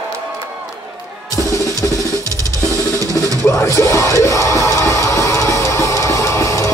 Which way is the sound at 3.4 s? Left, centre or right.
Left.